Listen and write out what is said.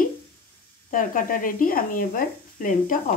তড়কাটা ready. আমি এবার ফ্লেমটা অফ।